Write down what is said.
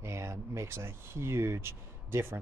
and makes a huge difference.